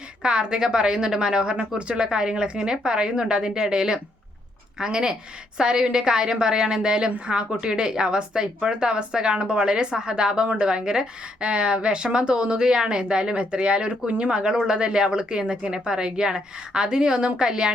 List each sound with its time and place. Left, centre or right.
0.2 s a woman's voice: right